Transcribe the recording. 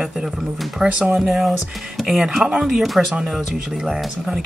Method of removing press-on nails, and how long do your press-on nails usually last? I'm kind of